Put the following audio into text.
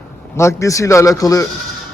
Nakliyesiyle alakalı.